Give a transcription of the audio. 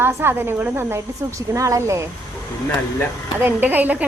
സാധനങ്ങളും നന്നായിട്ട് സൂക്ഷിക്കുന്ന ആളല്ലേ? പിന്നല്ല. അത് എന്റെ കയ്യിലൊക്കെ.